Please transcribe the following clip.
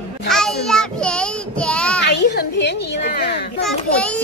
阿姨要便宜点。阿姨很便宜啦。那便宜。